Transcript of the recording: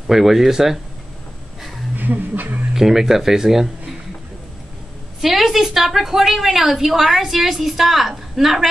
Wait, what did you say? Can you make that face again? Seriously, stop recording right now. If you are, seriously, stop. I'm not ready.